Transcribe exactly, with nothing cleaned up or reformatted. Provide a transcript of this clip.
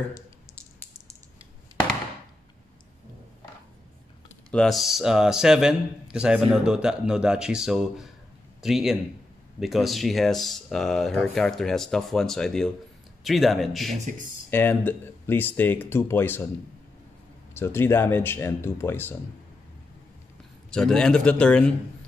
Plus uh, seven, because I have a no, Nodachi, so three in. Because she has, uh, her character has tough one, so I deal three damage. Six. And please take two poison. So three damage and two poison. So at the end of the turn,